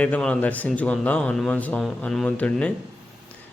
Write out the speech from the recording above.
అయితే మనం దర్శించుకుందాం హనుమంతుడిని.